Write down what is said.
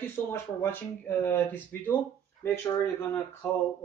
Thank you so much for watching this video. Make sure you're gonna call.